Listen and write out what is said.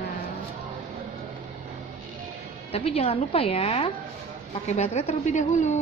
Tapi jangan lupa ya, pakai baterai terlebih dahulu.